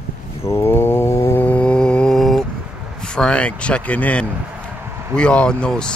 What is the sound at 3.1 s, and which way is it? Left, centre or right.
Speech, centre.